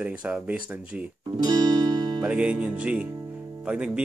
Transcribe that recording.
Sa bass ng G. Palagay yung G. Pag nag-B